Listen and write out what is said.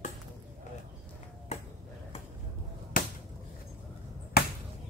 Dos, tres.